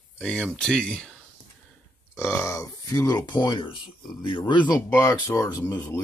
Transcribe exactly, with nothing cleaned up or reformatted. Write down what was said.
A M T. A uh, few little pointers. The original box art is misleading.